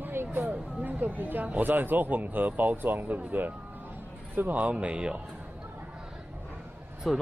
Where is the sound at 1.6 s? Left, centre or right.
Right.